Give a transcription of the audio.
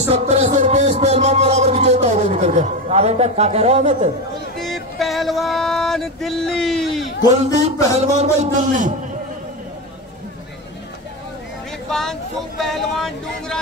1700 रुपये इस पहलवान बराबर की चोट हो गई निकल के। बेटा क्या कह रहा हूं मैं तो? कुलदीप पहलवान दिल्ली। कुलदीप पहलवान भाई दिल्ली। दीपांशु पहलवान डूंगरा।